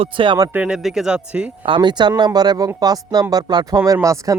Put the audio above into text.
হচ্ছে আমার ট্রেনের দিকে যাচ্ছি। আমি 4 নাম্বার এবং 5 নাম্বার প্ল্যাটফর্মের মাঝখান।